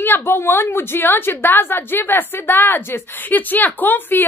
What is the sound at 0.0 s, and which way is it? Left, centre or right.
A woman's voice, left.